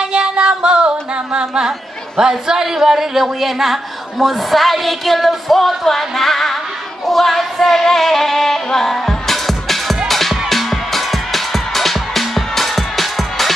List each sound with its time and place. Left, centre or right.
0.0 s music: right
2.1 s a man's voice: centre
8.6 s music: centre